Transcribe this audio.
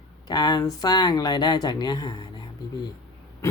การสร้างรายได้จากเนื้อหานะครับพี่ๆ